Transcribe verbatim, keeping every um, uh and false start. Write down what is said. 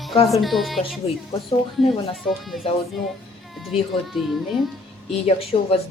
Така ґрунтовка швидко сохне, вона сохне за одну-дві години. І якщо у вас